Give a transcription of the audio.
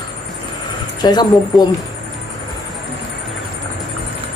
ใช้คำบวมๆ